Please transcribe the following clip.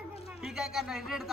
ही काय करणार? रेड.